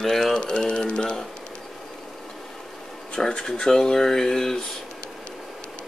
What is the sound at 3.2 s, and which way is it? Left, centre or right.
Speech, left.